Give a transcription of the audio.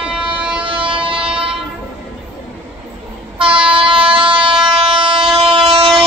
(no speech)